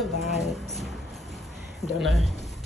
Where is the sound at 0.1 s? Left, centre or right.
Left.